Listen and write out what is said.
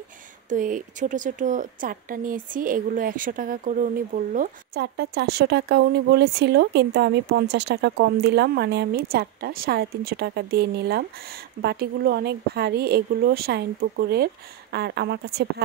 তো এই ছোট ছোট চারটা নিয়েছি, এগুলো 100 টাকা করে উনি বলল। চারটা 400 টাকা উনি বলেছিল, কিন্তু আমি 50 টাকা কম দিলাম, মানে আমি চারটা 350 টাকা দিয়ে নিলাম। বাটিগুলো অনেক ভারী, এগুলো শাইনপুকুরের, আর আমার কাছে।